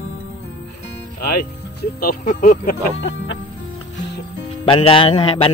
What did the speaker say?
Rồi, tiếp tục. Banh ra, banh.